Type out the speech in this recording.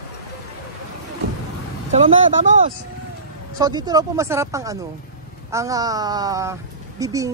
Chamame, vamos! So dito raw po masarap ang ano, ang bibing.